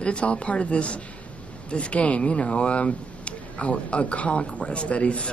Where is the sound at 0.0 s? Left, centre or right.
Left.